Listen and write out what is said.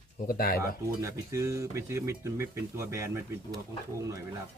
หูกระต่าย ปลา บ่ ตูนนะไปซื้อเม็ดเป็นตัวแบนมันเป็นตัวโค้งๆหน่อยเวลา